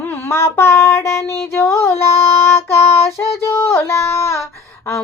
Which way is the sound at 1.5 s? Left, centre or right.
Left.